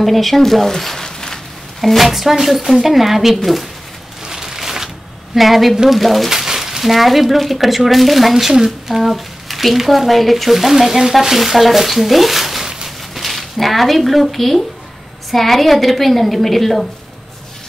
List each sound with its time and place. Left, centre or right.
0.0 s speech: centre
1.8 s a woman's voice: centre
4.2 s a sound: centre
5.3 s speech: centre
6.3 s a sound: centre
6.8 s speech: centre